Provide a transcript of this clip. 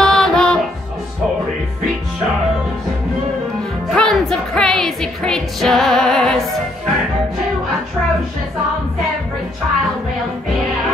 La. Plus a story features tons of crazy creatures. And two atrocious songs every child will fear.